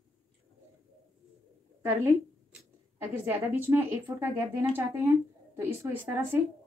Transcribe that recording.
कर लें। अगर ज़्यादा बीच में 1 फुट का गैप देना चाहते हैं तो इसको इस तरह से।